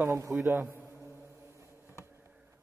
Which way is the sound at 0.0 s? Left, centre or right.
Right.